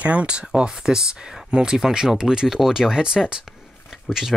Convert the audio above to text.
Count off this multifunctional Bluetooth audio headset, which is